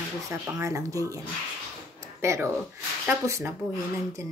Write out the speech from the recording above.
Sa pangalang JM. Pero, tapos na po eh, nandyan.